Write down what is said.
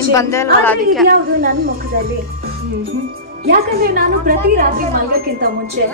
ಬಂದೇ ಇಲ್ವಲ್ಲ ಅದಕ್ಕೆ. ಯಾವುದು ನನ್ನ ಮುಖದಲ್ಲಿ? ಯಾಕಂದ್ರೆ ನಾನು ಪ್ರತಿ ರಾತ್ರಿ ಮಲ್ಗಕ್ಕಿಂತ ಮುಂಚೆ.